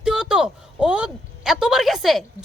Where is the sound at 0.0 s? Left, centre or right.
Centre.